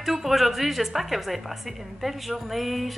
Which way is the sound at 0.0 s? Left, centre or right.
Centre.